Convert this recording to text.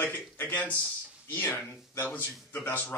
Like, against Ian, that was the best run.